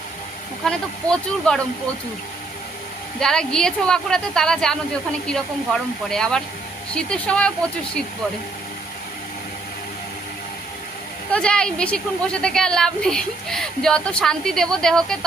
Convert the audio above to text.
ওখানে তো প্রচুর গরম, প্রচুর। যারা গিয়েছো বাঁকুড়াতে তারা জানো যে ওখানে কীরকম গরম পড়ে, আবার শীতের সময় প্রচুর শীত পড়ে। তো যাই, বেশিক্ষণ বসে থেকে আর লাভ নেই, যত শান্তি দেবো দেহকে।